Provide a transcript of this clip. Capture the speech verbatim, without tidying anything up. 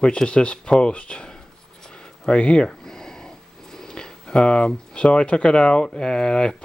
which is this post right here. Um, so I took it out and I